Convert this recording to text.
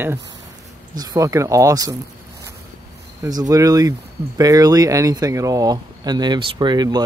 It's fucking awesome. There's literally barely anything at all, and they have sprayed